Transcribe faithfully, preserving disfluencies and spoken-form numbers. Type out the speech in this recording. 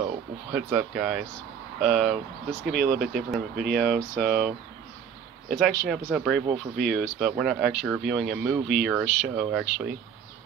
What's up, guys? Uh, this is gonna be a little bit different of a video, so it's actually an episode of Brave Wolf Reviews, but we're not actually reviewing a movie or a show, actually.